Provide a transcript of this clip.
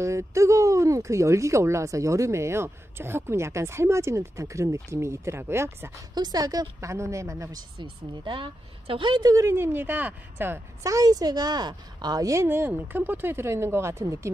뜨거운 그 열기가 올라와서 여름에요. 조금 약간 삶아지는 듯한 그런 느낌이 있더라고요. 그래서 흑사금 10,000원에 만나보실 수 있습니다. 자, 화이트 그린입니다. 자, 사이즈가 얘는 큰 포트에 들어있는 것 같은 느낌.